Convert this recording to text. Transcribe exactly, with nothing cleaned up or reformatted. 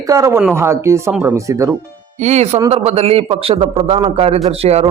ಜೈಕಾರವನ್ನು ಹಾಕಿ ಸಂಭ್ರಮಿಸಿದರು. ಈ ಸಂದರ್ಭದಲ್ಲಿ ಪಕ್ಷದ ಪ್ರಧಾನ ಕಾರ್ಯದರ್ಶಿ ಅರುಣ್.